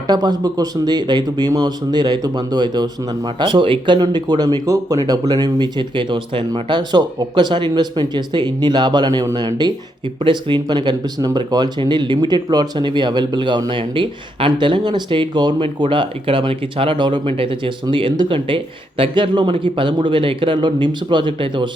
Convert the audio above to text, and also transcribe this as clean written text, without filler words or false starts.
పట్టా passbook వస్తుంది, రైతు బీమా వస్తుంది, రైతు బంధు అయితే వస్తుంది అనమాట. సో ఇక్కడ నుండి కూడా మీకు కొన్ని డబ్బులు అనేవి మీ చేతికి అయితే వస్తాయన్నమాట. సో ఒక్కసారి ఇన్వెస్ట్మెంట్ చేస్తే ఇన్ని లాభాలు అనేవి ఉన్నాయండి. ఇప్పుడే స్క్రీన్ పైన కనిపిస్తున్న నెంబర్ కాల్ చేయండి. లిమిటెడ్ ప్లాట్స్ అనేవి అవైలబుల్గా ఉన్నాయండి. And Telangana state government కూడా ఇక్కడ మనకి చాలా డెవలప్మెంట్ అయితే చేస్తుంది. ఎందుకంటే దగ్గరలో మనకి 13,000 ఎకరాల్లో నిమ్స్ ప్రాజెక్ట్ అయితే వస్తుంది.